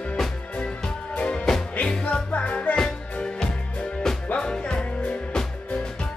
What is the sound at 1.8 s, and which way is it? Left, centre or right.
Music, left.